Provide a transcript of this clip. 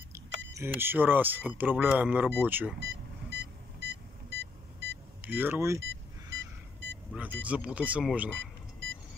И еще раз отправляем на рабочую. Первый. Бля, тут запутаться можно.